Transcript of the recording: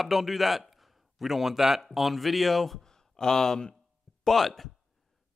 Don't do that. We don't want that on video. But